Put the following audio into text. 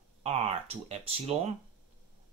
R to epsilon.